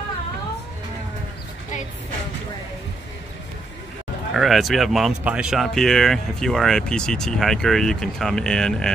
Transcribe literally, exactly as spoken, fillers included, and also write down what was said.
It's so great. All right, so we have Mom's Pie Shop here. If you are a P C T hiker, you can come in and